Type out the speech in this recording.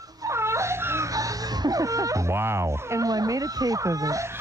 Wow. And I made a tape of it.